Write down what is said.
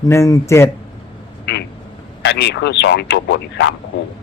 17 อันนี้คือสองตัวบนสามคู่